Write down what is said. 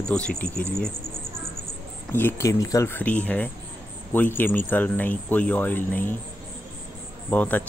दो सीटी के लिए। ये केमिकल फ्री है, कोई केमिकल नहीं, कोई ऑयल नहीं, बहुत अच्छा।